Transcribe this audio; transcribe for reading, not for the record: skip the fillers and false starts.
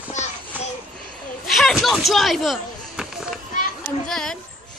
Headlock driver! And then.